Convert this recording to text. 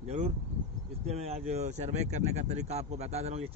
ज़रूर। इसलिए मैं आज सर्वे करने का तरीका आपको बता दे रहा हूँ। ये।